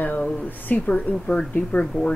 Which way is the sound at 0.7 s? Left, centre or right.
Left.